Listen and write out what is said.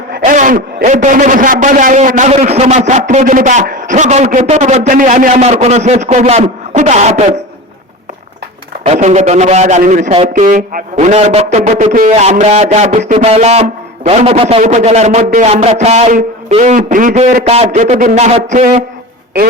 এবং এই ধর্মপাশা বাজার ও নাগরিক সমাজ, ছাত্র জনতা সকলকে ধন্যবাদ জানিয়ে আমি আমার কথা শেষ করলাম। খুদা হাফেজ। অসংখ্য ধন্যবাদ আলিনুর সাহেবকে। ওনার বক্তব্য থেকে আমরা যা বুঝতে পারলাম, ধর্মপাশা উপজেলার মধ্যে আমরা চাই এই ব্রিজের কাজ যতদিন না হচ্ছে।